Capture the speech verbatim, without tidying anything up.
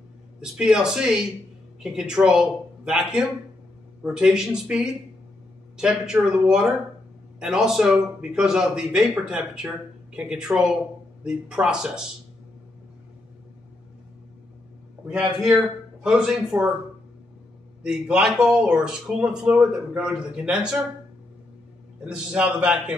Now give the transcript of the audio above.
This P L C can control vacuum, rotation speed, temperature of the water, and also, because of the vapor temperature, can control the process. We have here hosing for the glycol or coolant fluid that would go into the condenser, and this is how the vacuum